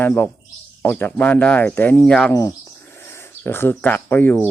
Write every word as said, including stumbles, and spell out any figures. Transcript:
านบอกออกจากบ้านได้ แต่นี่ยัง ก็คือกักไว้อยู่